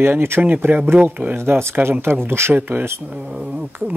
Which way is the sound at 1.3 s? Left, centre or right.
Right.